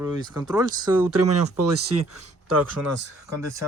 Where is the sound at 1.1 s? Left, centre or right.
Right.